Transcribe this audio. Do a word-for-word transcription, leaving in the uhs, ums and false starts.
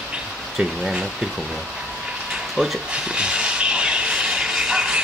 Chỉnh của em nó kinh khủng rồi. Ôi trời.